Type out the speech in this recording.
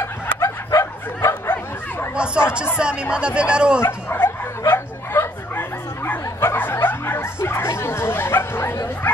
Boa sorte, Sami. Manda ver, garoto.